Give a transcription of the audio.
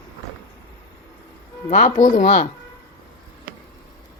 வா, போதும் வா.